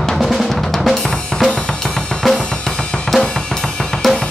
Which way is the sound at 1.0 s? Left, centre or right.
Centre.